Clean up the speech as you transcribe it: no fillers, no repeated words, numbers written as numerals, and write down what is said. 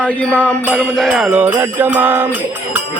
மாம் பரமதயாளோ ரட்ச மாம்.